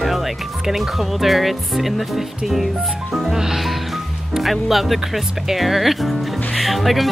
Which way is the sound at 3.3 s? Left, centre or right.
Centre.